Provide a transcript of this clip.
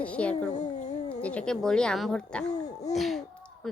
Share করব, যেটাকে বলি আম ভর্তা।